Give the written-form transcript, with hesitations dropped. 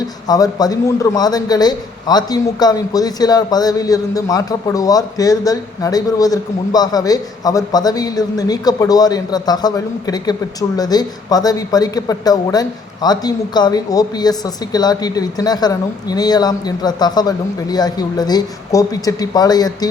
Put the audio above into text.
அவர் 13 மாதங்களே அதிமுகவின் பொதுச்செயலாளர் பதவியிலிருந்து மாற்றப்படுவார். தேர்தல் நடைபெறுவதற்கு முன்பாகவே அவர் பதவியிலிருந்து நீக்கப்படுவார் என்ற தகவலும் கிடைக்கப்பெற்றுள்ளது. பதவி பறிக்கப்பட்டவுடன் அதிமுகவில் ஓபிஎஸ், சசிகலா, டிடிவி தினகரனும் இணையலாம் என்ற தகவலும் வெளியாகியுள்ளது. கோபிச்செட்டிப்பாளையத்தில்.